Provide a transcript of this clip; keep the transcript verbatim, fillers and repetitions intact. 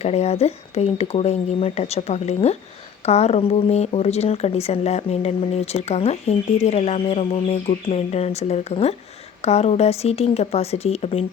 கிடையாது. பெயிண்ட்டு கூட எங்கேயுமே டச்சப் ஆகலைங்க. கார் ரொம்பவுமே ஒரிஜினல் கண்டிஷனில் மெயின்டைன் பண்ணி வச்சுருக்காங்க. இன்டீரியர் எல்லாமே ரொம்பவுமே குட் மெயின்டெனன்ஸில் இருக்குங்க. காரோட சீட்டிங் கெப்பாசிட்டி அப்படின்னு.